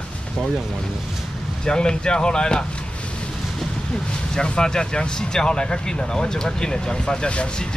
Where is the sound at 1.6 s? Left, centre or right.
Left.